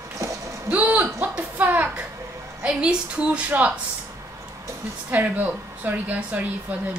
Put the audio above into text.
Dude, what the fuck? I missed 2 shots. That's terrible. Sorry guys, sorry for the